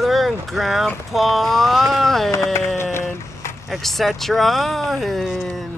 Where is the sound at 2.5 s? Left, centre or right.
Left.